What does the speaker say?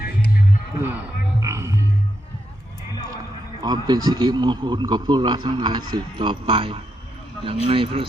เพื่อ ความเป็นสิริมงคลกับพวกเราทั้งหลายสืบต่อไป อย่างในพระ